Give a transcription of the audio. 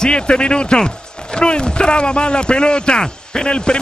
7 minutos. No entraba más la pelota en el primer.